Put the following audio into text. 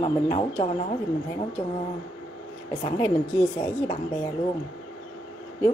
Mà mình nấu cho nó thì mình phải nấu cho ngon. Rồi sẵn đây mình chia sẻ với bạn bè luôn. Nếu